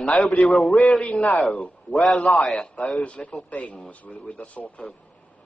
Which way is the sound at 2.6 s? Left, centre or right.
Left.